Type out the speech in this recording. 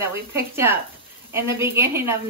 That we picked up in the beginning of